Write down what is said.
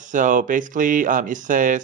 So basically, it says